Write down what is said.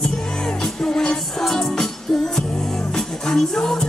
I know.